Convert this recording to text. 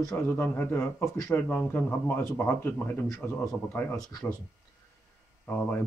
Ich also dann hätte aufgestellt werden können, hat man also behauptet, man hätte mich also aus der Partei ausgeschlossen. Ja, weil